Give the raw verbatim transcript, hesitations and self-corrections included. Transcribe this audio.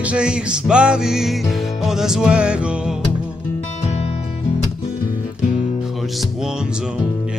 Że ich zbawi ode złego, choć zbłądzą.